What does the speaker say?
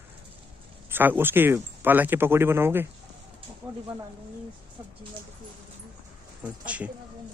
उसकी पालक की पकौड़ी बनाओगे? पकौड़ी बना लूंगी, सब्जी में। अच्छी।